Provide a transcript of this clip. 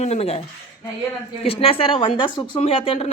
ನನಗೆ. ನಾ ಏನಂತ ಹೇಳಿ? ಕೃಷ್ಣ ಸರ, ಒಂದ ಸುಮ್ ಸುಮ್ ಹೇಳ್ತೇನ್ರಿ.